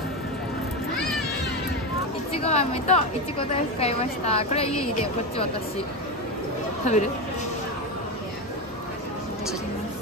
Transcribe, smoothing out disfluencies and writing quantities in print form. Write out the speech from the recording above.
いちご飴といちご大福買いました。これは家で、こっち私。食べる？